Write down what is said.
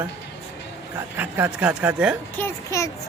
ખાચ ખાચ ખાચ ખાચ ખાચ, હે. ખેંચ ખેંચ.